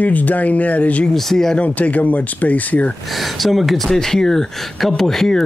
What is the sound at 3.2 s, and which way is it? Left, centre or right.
Speech, centre.